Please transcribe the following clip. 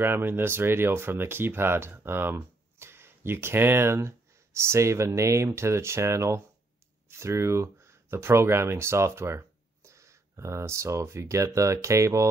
Programming this radio from the keypad. You can save a name to the channel through the programming software. So if you get the cable.